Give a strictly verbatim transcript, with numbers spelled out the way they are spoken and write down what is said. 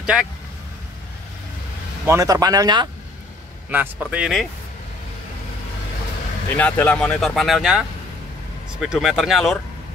Cek monitor panelnya. Nah, seperti ini. Ini adalah monitor panelnya, speedometernya lur.